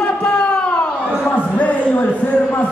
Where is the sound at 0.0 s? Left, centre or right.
Centre.